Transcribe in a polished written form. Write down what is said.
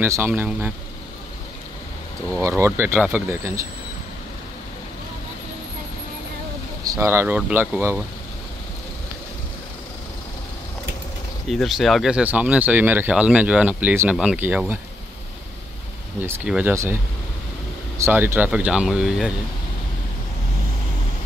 सामने हूँ मैं तो रोड पे ट्रैफिक देखें जी, सारा रोड ब्लॉक हुआ हुआ। इधर से आगे से सामने से भी मेरे ख्याल में जो है ना पुलिस ने बंद किया हुआ है, जिसकी वजह से सारी ट्रैफिक जाम हुई हुई है ये।